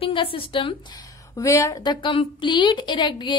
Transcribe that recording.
A system where the complete erect.